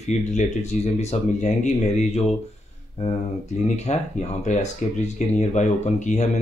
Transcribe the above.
Feed related चीज़ें भी सब मिल जाएंगी। मेरी जो क्लिनिक है यहाँ पे SK bridge के near by open की है मैंने।